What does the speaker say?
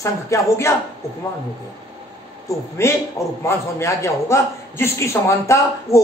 संघ क्या हो गया? उपमान हो गया। तो उपमेय और उपमान समझ में आ गया होगा, जिसकी समानता वो।